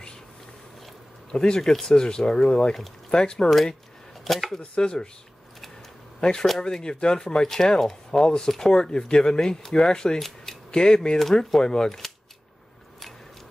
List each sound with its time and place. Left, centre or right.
1.3 s speech: centre
3.4 s speech: centre
4.6 s speech: left
6.6 s speech: centre
10.2 s camera: centre
10.7 s speech: centre
11.1 s speech: centre